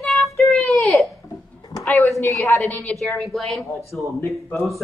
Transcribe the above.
After it. I always knew you had it in you, Jeremy Blaine. I like a little Nick Bosa.